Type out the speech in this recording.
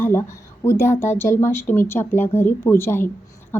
झालं. उद्या आता जन्माष्टमीची आपल्या घरी पूजा आहे.